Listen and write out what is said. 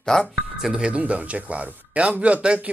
tá? Sendo redundante, é claro. É uma biblioteca que